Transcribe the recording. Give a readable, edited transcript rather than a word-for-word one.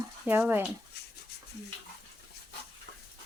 Ya wena.